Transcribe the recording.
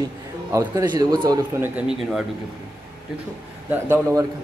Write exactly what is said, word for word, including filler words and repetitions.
او کله چې د اووه څلوېښتو نه کمیږي نو هډوکي خوري. ټیک شو؟ دا دا وله ورکړه.